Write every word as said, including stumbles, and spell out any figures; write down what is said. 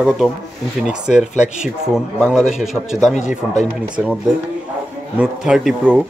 স্বাগতম। ইনফিনিক্সের flagship phone, বাংলাদেশের সবচেয়ে দামি যে ফোনটা ইনফিনিক্সের মধ্যে, note thirty pro.